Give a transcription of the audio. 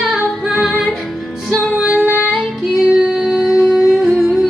I'll find someone like you.